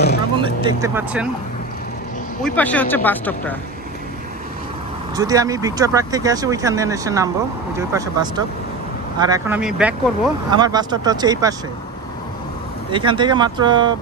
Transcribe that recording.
আপনারা দেখতে পাচ্ছেন ওই পাশে হচ্ছে বাস স্টপটা। যদি আমি ভিক্টোরিয়া পার্ক থেকে আসি ওইখান দিয়ে এসে নামবো, ওই যে ওই পাশে বাস স্টপ। আর এখন আমি ব্যাক করব, আমার বাস স্টপটা হচ্ছে এই পাশে। এইখান থেকে মাত্র